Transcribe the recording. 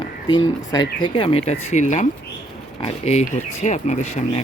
তিন সাইড থেকে আমি এটা ছিঁড়লাম, আর এই হচ্ছে আপনাদের সামনে।